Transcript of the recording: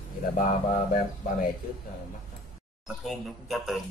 Vậy là ba mẹ trước mất. Nó thương nó cũng cho tiền.